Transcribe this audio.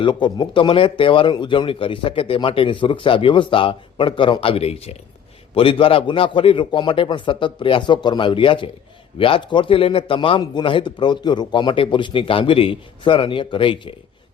લોકો મુક્ત મને તહેવારોની ઉજવણી કરી શકે તે માટેની સુરક્ષા વ્યવસ્થા પણ કરવામાં આવી રહી છે. પોલીસ દ્વારા ગુનાખોરી રોકવા માટે પણ સતત પ્રયાસો કરવામાં આવી રહ્યા છે. વ્યાજખોરથી લઈને તમામ ગુનાહિત પ્રવૃત્તિઓ રોકવા માટે પોલીસની કામગીરી સરાહનીય રહી છે.